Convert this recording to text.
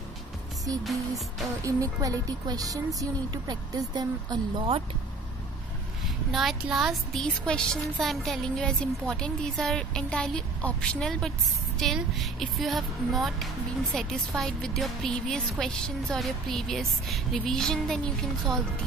See these inequality questions, you need to practice them a lot. Now at last, these questions I am telling you as important. These are entirely optional, but still if you have not been satisfied with your previous questions or your previous revision, then you can solve